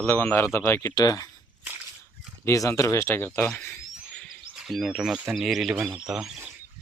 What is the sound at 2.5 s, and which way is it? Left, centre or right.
Speech, left.